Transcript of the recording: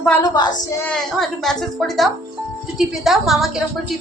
ভালোবাসে। একটু মেসেজ করে দাও, একটু টিপে দাও মামা, কিরকম করে।